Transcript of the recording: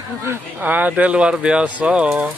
Ada luar biasa.